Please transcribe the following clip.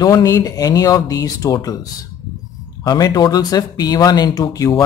Don't need any of these totals. हमें total सिर्फ P1 into Q1।